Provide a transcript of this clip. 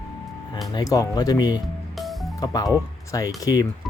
ในกล่องก็จะมี กระเป๋าใส่ครีม